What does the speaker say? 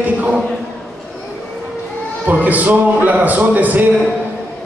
Porque son la razón de ser.